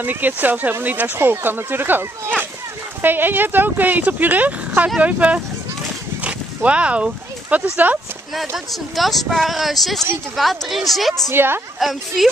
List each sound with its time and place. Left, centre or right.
0.0 s speech: right
6.2 s a sound: centre
7.7 s speech: right
8.4 s speech: centre
11.2 s a woman's voice: right
11.8 s speech: centre